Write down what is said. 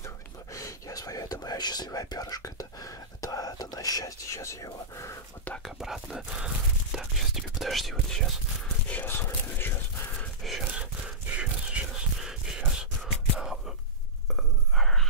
Я свое, это мое счастливое перышко, это на счастье. Сейчас я его вот так обратно. Так, сейчас тебе, подожди, вот сейчас, сейчас, сейчас, сейчас, сейчас, сейчас, сейчас.